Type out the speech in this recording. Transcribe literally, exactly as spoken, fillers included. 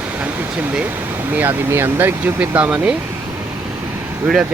కనిపించింది. మీ అది మీ అందరికి చూపిద్దామని వీడియో.